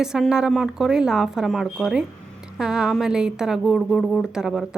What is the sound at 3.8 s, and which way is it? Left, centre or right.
Speech, centre.